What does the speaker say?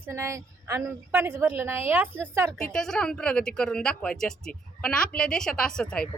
नाही आणि पाणीच भरलं नाही, हे असलं सारखं आहे. तिथंच राहून प्रगती करून दाखवायची असती, पण आपल्या देशात असंच आहे बघ.